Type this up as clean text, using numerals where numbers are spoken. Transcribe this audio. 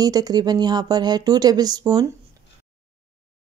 तकरीबन यहाँ पर है 2 टेबलस्पून।